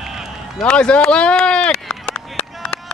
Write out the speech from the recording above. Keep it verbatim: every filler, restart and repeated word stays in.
Nice, Alec!